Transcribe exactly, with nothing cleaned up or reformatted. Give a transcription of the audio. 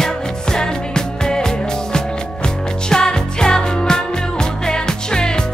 And they'd send me mail. I tried to tell them I knew their tricks.